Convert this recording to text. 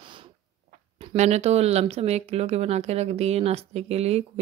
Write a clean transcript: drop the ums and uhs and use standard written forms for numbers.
मैंने तो lump sum 1 kilo के बना के रख दिए नाश्ते के लिए।